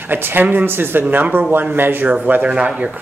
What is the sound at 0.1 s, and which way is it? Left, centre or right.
Speech, right.